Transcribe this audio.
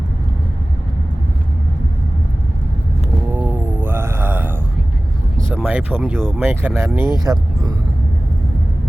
โอ้ว้าว สมัยผมอยู่ไม่ขนาดนี้ครับ